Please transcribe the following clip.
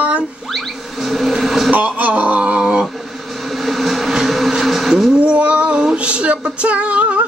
Uh-oh. Whoa, Shipata.